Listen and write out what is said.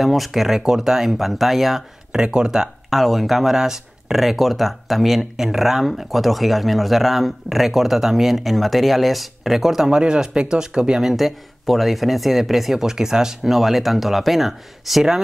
Vemos que recorta en pantalla, recorta algo en cámaras, recorta también en RAM, 4 GB menos de RAM, recorta también en materiales, recorta en varios aspectos que obviamente por la diferencia de precio pues quizás no vale tanto la pena. Si realmente